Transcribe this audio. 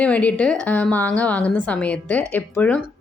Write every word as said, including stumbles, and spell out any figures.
ഇതിന് വേണ്ടിയിട്ട് മാങ്ങ വാങ്ങുന്ന സമയത്ത് എപ്പോഴും